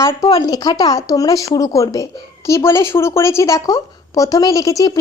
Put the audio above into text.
তারপর লেখাটা তোমরা শুরু করবে। কি বলে শুরু করেছি দেখো, প্রথমে লিখেছি।